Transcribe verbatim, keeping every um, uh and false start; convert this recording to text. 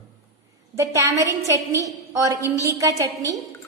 The tamarind chutney or imli ka chutney.